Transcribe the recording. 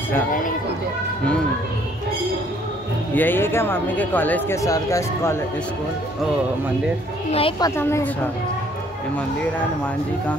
यही है क्या मम्मी के कॉलेज के सर का कॉलेज स्कूल ओ मंदिर? नहीं पता मेरे को। अच्छा, ये मंदिर है हनुमान जी का।